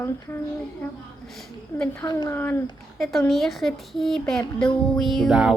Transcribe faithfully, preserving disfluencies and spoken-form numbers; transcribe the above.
องห้องนะครับ เป็นห้องนอน และตรงนี้ก็คือที่แบบดูวิว ดูดาว